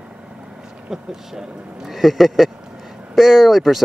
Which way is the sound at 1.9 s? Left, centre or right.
Centre.